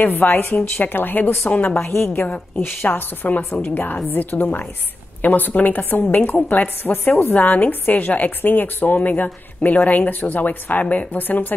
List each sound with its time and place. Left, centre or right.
0.0 s a woman's voice: left
1.8 s a woman's voice: left
2.1 s a woman's voice: left
2.5 s a woman's voice: left